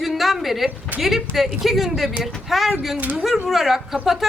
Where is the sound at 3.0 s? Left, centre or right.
Right.